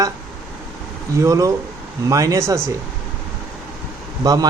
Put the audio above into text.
Yellow minus আছে বা।